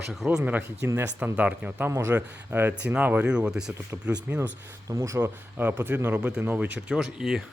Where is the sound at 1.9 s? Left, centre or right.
Right; by 4.4 s centre.